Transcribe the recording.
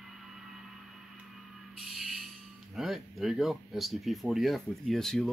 All right, there you go. SDP40F with ESU